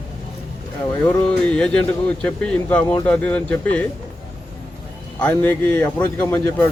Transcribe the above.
ఎవరు ఏజెంట్కు చెప్పి ఇంత అమౌంట్ అది ఇది అని చెప్పి ఆయనకి అప్రోచ్ కమ్మని చెప్పాడు.